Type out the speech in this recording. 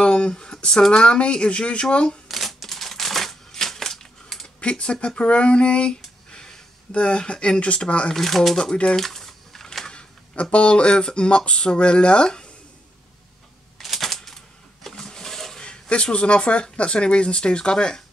Salami as usual. Pizza pepperoni. They're in just about every haul that we do. A ball of mozzarella. This was an offer. That's the only reason Steve's got it.